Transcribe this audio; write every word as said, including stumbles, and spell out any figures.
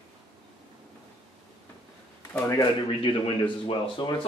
Oh, and they gotta do, redo the windows as well. So when it's